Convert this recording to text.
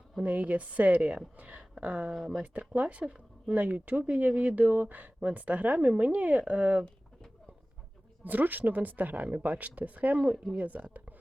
В неї є серія майстер-класів. На Ютубі є відео, в Інстаграмі. Мені зручно в Інстаграмі бачити схему і в'язати.